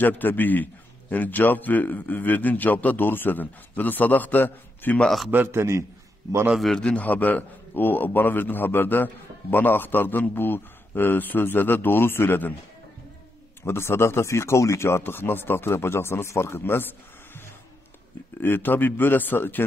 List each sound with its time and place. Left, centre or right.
0.0 s a man's voice: left
5.0 s a man's voice: centre
5.3 s a man's voice: right
6.8 s a man's voice: centre
13.7 s speech: left
18.4 s a man's voice: left